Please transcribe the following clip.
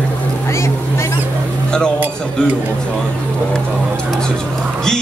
Alors on va en faire deux, on va en faire un, on va trouver une solution. Guy.